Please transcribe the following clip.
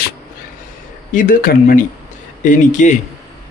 ഇത് കൺമണി, എനിക്ക്.